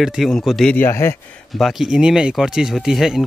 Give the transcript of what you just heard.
थी उनको दे दिया है। बाकी इन्हीं में एक और चीज़ होती है, इन।